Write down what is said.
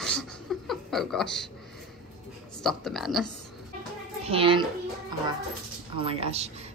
Oh gosh. Stop the madness. Pan, oh my gosh.